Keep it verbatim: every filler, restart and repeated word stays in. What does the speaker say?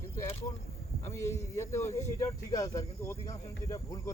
কিন্তু এখন আমি এই ইয়েতেও এটাও ঠিক আছে স্যার, কিন্তু অধিকাংশ যেটা ভুল।